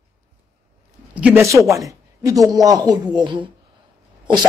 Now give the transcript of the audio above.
Gi mẹ sẹ owa nẹ, ne I do wan ho ye uwẹ uhunmwu. Osa.